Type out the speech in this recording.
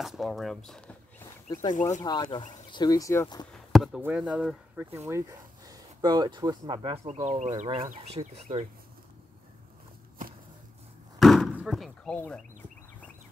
Basketball rims. This thing was high like 2 weeks ago, but the wind the other freaking week, bro, it twisted my basketball goal all the way around. Shoot this three. It's freaking cold out here.